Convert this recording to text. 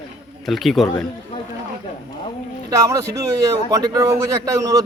তাহলে কি করবেন? এটা আমরা শুধু কন্ট্রাক্টর বাবুর কাছে একটাই অনুরোধ।